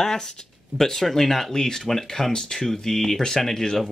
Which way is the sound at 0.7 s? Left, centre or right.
Centre.